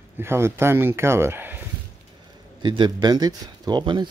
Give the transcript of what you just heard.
You have the timing cover. Did they bend it to open it?